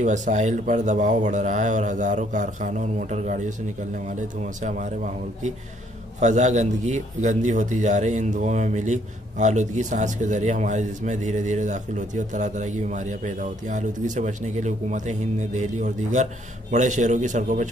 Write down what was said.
वसाइल पर दबाव बढ़ रहा है और हज़ारों कारखानों और मोटर गाड़ियों से निकलने वाले धुओं से हमारे माहौल की फ़ज़ा गंदी होती जा रही है। इन धुओं में मिली आलूदगी सांस के ज़रिए हमारे जिस्म में धीरे धीरे दाखिल होती है और तरह तरह की बीमारियाँ पैदा होती हैं। आलूदगी से बचने के लिए हुकूमत हिंद ने दिल्ली और दीगर बड़े शहरों की सड़कों पर।